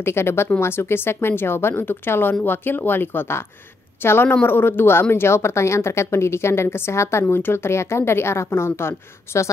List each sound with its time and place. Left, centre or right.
0.0 s a woman's voice: left